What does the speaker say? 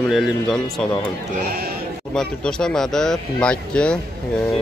50 mingdan savdo qilibdi. Hurmatli yurtdoshlar, mana makka.